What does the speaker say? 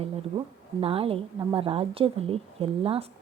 ಎಲ್ಲರಿಗೂ. ನಾಳೆ ನಮ್ಮ ರಾಜ್ಯದಲ್ಲಿ ಎಲ್ಲ.